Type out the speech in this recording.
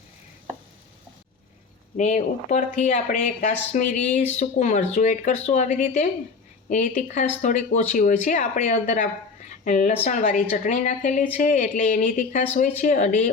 ને ઉપરથી આપણે કાશ્મીરી સૂકું મરચું એડ કરશું આવી રીતે. એની તીખાશ થોડીક ઓછી હોય છે. આપણે અંદર આ લસણવાળી ચટણી નાખેલી છે એટલે એની તીખાશ હોય છે અને.